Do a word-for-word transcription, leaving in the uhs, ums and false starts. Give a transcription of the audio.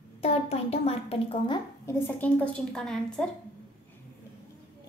Third பாயிண்ட்டை mark பண்ணிக்கோங்க. இது செகண்ட் கொஸ்டினுக்கான ஆன்சர்.